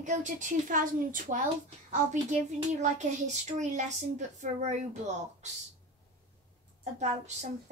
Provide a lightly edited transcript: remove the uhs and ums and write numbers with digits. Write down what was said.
Go to 2012, I'll be giving you like a history lesson, but for Roblox. About something.